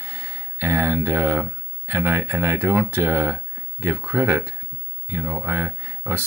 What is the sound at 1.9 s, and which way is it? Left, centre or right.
Speech, right.